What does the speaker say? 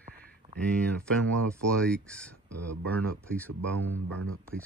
And I found a lot of flakes, burn up piece of bone, burn up piece.